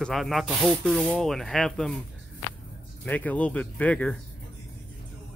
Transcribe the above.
Because I knock a hole through the wall and have them make it a little bit bigger.